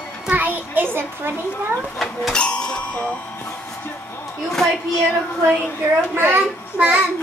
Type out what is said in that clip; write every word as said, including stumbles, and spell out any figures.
My, is it pretty though? Beautiful. You my piano playing girl. Mom, Mom.